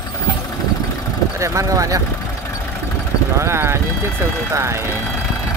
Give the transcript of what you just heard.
Rất đẹp mắt các bạn nhé. Đó là những chiếc xe ô tô tải.